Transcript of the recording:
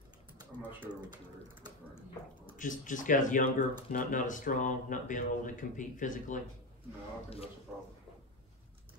I'm not sure what you're referring to. Just guys younger, not as strong, not being able to compete physically. No, I don't think that's a problem.